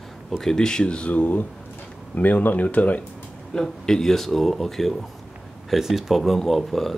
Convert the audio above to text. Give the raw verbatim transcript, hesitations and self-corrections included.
Okay, this Shih Tzu, male, not neutered, right? No. Eight years old, okay, has this problem of uh,